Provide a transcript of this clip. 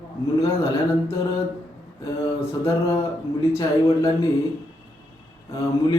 मुलगा झाल्यानंतर सदर मुलीच्या आईवडिलांनी मुली.